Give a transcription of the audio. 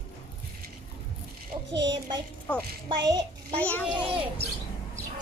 โอเคใบ โอ ใบ